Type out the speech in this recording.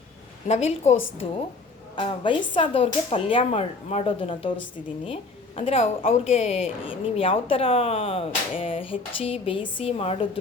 ನವಿಲು ಕೋಸ್ದು ವಯಸ್ಸಾದವ್ರಿಗೆ ಪಲ್ಯ ಮಾಡೋದನ್ನು ತೋರಿಸ್ತಿದ್ದೀನಿ. ಅಂದರೆ ಅವ್ರಿಗೆ ನೀವು ಯಾವ ಥರ ಹೆಚ್ಚಿ ಬೇಯಿಸಿ ಮಾಡಿದ್ರು.